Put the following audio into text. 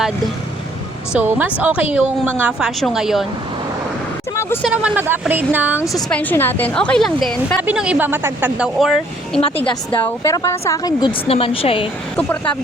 So, mas okay yung mga Fazzio ngayon. Sa mga gusto naman mag-upgrade ng suspension natin, okay lang din. Sabi ng iba, matagtag daw or matigas daw. Pero para sa akin, goods naman siya eh. Komportable.